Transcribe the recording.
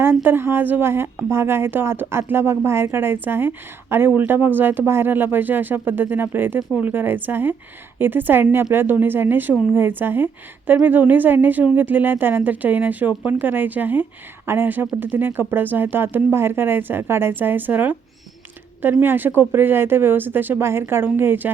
त्यानंतर हा जो भाग आहे तो आतला भाग बाहेर काढायचा आहे आणि उलटा भाग जो आहे तो बाहेर आला पाहिजे, अशा पद्धतीने आपल्याला इथे फोल्ड करायचा आहे. इथे साईडने आपल्याला दोन्ही साईडने शिवून घ्यायचं आहे. तर मी दोन्ही साईडने शिवून घेतलेलं आहे. त्यानंतर चैन अशी ओपन करायची आहे आणि अशा पद्धतीने कपडा जो आहे तो आतून बाहेर काढायचा आहे सरळ. तर मी असे कोपरे जे आहे ते व्यवस्थित असे बाहेर काढून घ्यायचे.